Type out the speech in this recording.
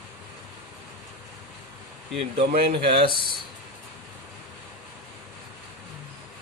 In domain has.